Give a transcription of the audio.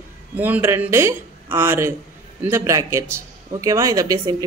3 2 6 இந்த ப்ராக்கெட். ஓகேவா? இதை அப்படியே சிம்பிளி.